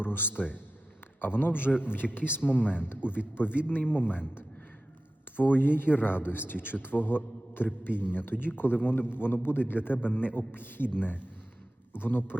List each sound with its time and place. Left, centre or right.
0.0 s a man's voice: left
5.4 s a man's voice: left